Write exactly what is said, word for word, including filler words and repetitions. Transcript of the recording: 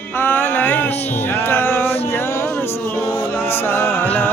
Alaika ya Rasul salam.